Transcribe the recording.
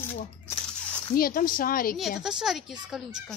Нет, там шарики. Нет, это шарики с колючками.